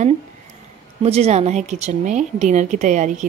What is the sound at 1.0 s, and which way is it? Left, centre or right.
A woman's voice, right.